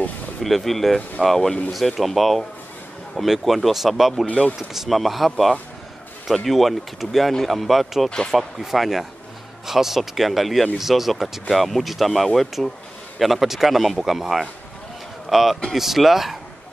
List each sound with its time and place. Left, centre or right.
0.4 s speech: centre
4.3 s speech: left
4.6 s speech: centre